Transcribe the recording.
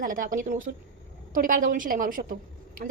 झाला तर आपण इथून उसून थोडीफार जवळून शिलाई मारू शकतो. आणि